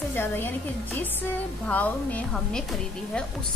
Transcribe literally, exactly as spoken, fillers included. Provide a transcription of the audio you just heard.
ज़्यादा, यानी कि जिस भाव में हमने खरीदी है उस।